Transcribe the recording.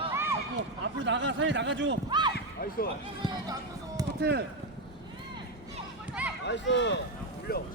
잡고 앞으로 나가, 사이 나가줘. Nice. 커트. Nice. 올려.